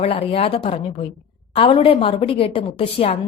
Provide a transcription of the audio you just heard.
അവൾ അറിയാതെ പറഞ്ഞുപോയി. അവളുടെ മറുപടി കേട്ട് മുത്തശ്ശി.